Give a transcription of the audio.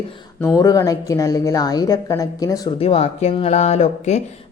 നൂറുകണക്കിന് അല്ലെങ്കിൽ ആയിരക്കണക്കിന് ശ്രുതിവാക്യങ്ങളാലൊക്കെ.